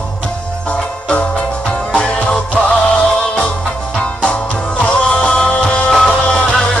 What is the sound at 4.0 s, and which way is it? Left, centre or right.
Music, left.